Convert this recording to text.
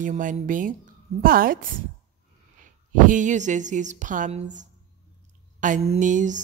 Human being, but he uses his palms and knees.